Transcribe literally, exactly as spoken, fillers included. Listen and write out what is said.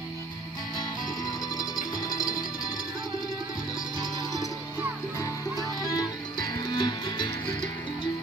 (no speech)